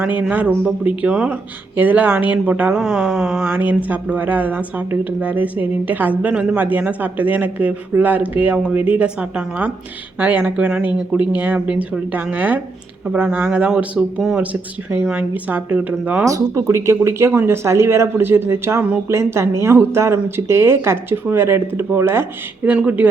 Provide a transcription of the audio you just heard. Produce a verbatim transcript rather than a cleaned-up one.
ஆனியன்னா ரொம்ப பிடிக்கும். எதில் ஆனியன் போட்டாலும் ஆனியன் சாப்பிடுவார். அதை தான் சாப்பிட்டுக்கிட்டு இருந்தார். சரின்ட்டு ஹஸ்பண்ட் வந்து மத்தியானம் சாப்பிட்டதே எனக்கு ஃபுல்லாக இருக்குது, அவங்க வெளியில் சாப்பிட்டாங்களாம், அதனால் எனக்கு வேணால் நீங்கள் குடிங்க அப்படின்னு சொல்லிட்டாங்க. அப்புறம் நாங்கள் தான் ஒரு சூப்பும் ஒரு சிக்ஸ்டி ஃபைவ் வாங்கி சாப்பிட்டுக்கிட்டு இருந்தோம். சூப்பு குடிக்க குடிக்க கொஞ்சம் சளி வேற பிடிச்சிருந்துச்சா, மூக்குலேருந்து தண்ணியாக ஊற்ற ஆரம்பிச்சுட்டே கர்ச்சிஃபும் வேறு எடுத்துகிட்டு போகல. இதன் குட்டி.